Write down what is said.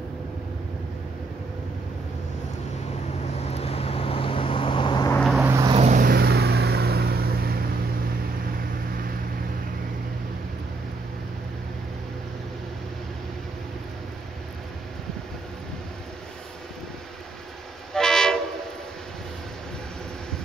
(no speech)